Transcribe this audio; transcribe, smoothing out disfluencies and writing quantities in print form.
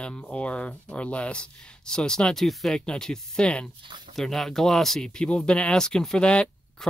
or less. So it's not too thick, not too thin. They're not glossy. People have been asking for that.